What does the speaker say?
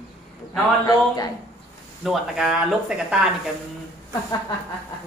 นอนลง หนวดแล้วก็ลกใส่กระตานี่กัน